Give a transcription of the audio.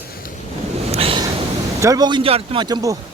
절복인 줄 알았지만 전부.